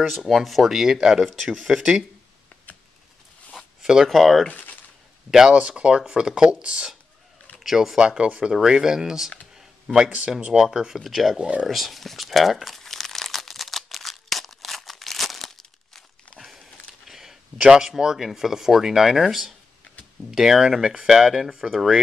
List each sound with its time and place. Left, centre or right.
0.3 s speech: centre
3.8 s speech: centre
4.1 s speech: centre
4.5 s a sound: left
5.3 s speech: centre
5.6 s speech: right
7.6 s speech: centre
8.0 s speech: centre
10.5 s speech: centre
11.3 s speech: right
11.6 s speech: centre
12.7 s crumpling: centre
16.3 s a sound: centre
17.0 s speech: centre